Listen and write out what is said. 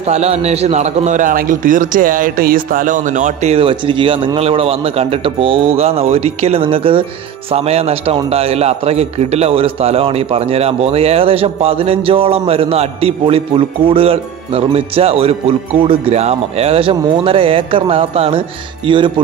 സ്ഥലം അന്വേഷിച്ച് നടക്കുന്നവരാണെങ്കിൽ തീർച്ചയായിട്ടും ഈ സ്ഥലം ഒന്ന് നോട്ട് ചെയ്ത് വച്ചിരിക്കുക. നിങ്ങളിവിടെ വന്ന് കണ്ടിട്ട് പോവുക. ഒരിക്കലും നിങ്ങൾക്ക് സമയനഷ്ടം ഉണ്ടാകില്ല. അത്രയ്ക്ക് കിടില ഒരു സ്ഥലമാണ് ഈ പറഞ്ഞുതരാൻ പോകുന്നത്. ഏകദേശം 15ഓളം വരുന്ന അടിപൊളി പുൽക്കൂടുകൾ നിർമ്മിച്ച ഒരു പുൽക്കൂട് ഗ്രാമം. ഏകദേശം 3.5 ഏക്കറിനകത്താണ് ഈ ഒരു